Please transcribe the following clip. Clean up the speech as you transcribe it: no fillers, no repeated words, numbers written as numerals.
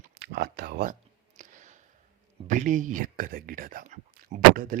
ಅಥವಾ ಬಿಳಿ ಎಕ್ಕದ ಗಿಡದ ಬುಡದಲ್ಲಿ.